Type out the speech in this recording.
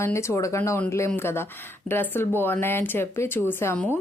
అన్ని చూడకుండా ఉండలేము కదా. డ్రెస్సులు బాగున్నాయని చెప్పి చూసాము.